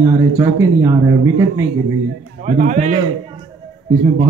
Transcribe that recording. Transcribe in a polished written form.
आ रहे, चौके नहीं आ रहे, विकेट नहीं गिर रही है, लेकिन पहले इसमें बहुत।